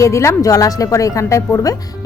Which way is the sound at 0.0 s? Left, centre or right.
Left.